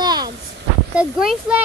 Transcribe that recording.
Flags. The green flag.